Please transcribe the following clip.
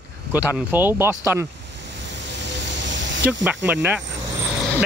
của thành phố Boston. Trước mặt mình á.